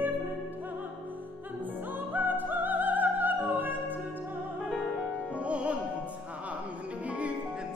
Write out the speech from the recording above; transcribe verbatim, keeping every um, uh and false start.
Evening time and summertime and winter time. Morning time and evening.